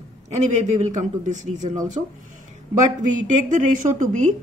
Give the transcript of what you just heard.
Anyway, we will come to this reason also. But we take the ratio to be